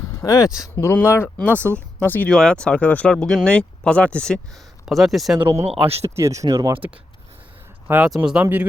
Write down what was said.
Evet, durumlar nasıl? Nasıl gidiyor hayat arkadaşlar? Bugün ne? Pazartesi. Pazartesi sendromunu aştık diye düşünüyorum artık. Hayatımızdan bir gün.